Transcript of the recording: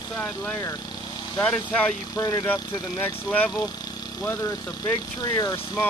Side layer. That is how you prune it up to the next level, whether it's a big tree or a small.